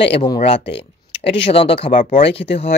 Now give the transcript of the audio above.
এবং রাতে। এটি সাধারণত খাবার পরে খেতে হয়।